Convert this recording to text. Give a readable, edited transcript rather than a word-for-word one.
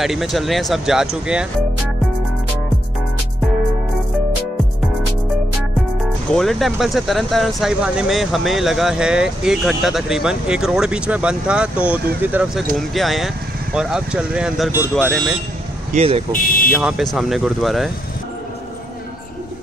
गाड़ी में चल रहे हैं, सब जा चुके हैं। गोल्डन टेम्पल से तरन तारण साहिब आने में हमें लगा है 1 घंटा तकरीबन। एक रोड बीच में बंद था तो दूसरी तरफ से घूम के आए हैं और अब चल रहे हैं अंदर गुरुद्वारे में। ये देखो यहाँ पे सामने गुरुद्वारा है।